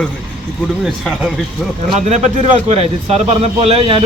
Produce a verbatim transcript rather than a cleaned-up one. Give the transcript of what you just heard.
ഈ കുടുംബം ഇഷ്ടം. കാരണം അതിനെപ്പറ്റി ഒരു വാക്ക് പറയാം. അജിത് സാറ് പറഞ്ഞ പോലെ ഞാൻ.